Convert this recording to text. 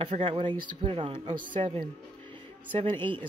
I forgot what I used to put it on. Oh, 7. 7, 8 is